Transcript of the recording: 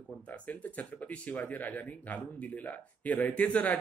कोणता असेल तर छत्रपती शिवाजी राजांनी घालून दिलेला हे रयतेचं राज्य.